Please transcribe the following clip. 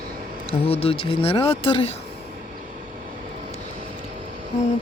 Гудуть генератори.